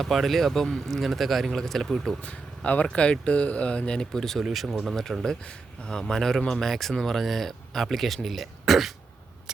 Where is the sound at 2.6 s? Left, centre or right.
Left; by 4.9 s centre.